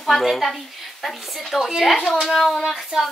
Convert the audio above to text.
Tady se to, že? Jenomže ona chce.